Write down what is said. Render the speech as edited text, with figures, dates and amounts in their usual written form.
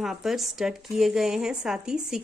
यहाँ पर स्टड किए गए हैं। साथ ही।